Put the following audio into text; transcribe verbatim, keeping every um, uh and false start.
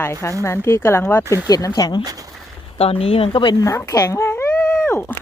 ายครั้งนั้นที่กำลังว่าเป็นเกล็ดน้ำแข็ง ตอนนี้มันก็เป็นน้ำแข็งแล้ว